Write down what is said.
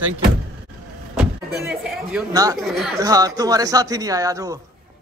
Thank you. ना हाँ, तुम्हारे साथ ही नहीं आया आज वो।